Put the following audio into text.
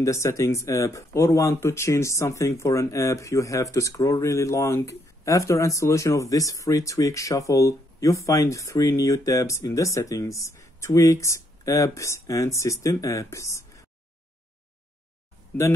The settings app or want to change something for an app, you have to scroll really long. After installation of this free tweak Shuffll, you find three new tabs in the settings: tweaks, apps, and system apps. The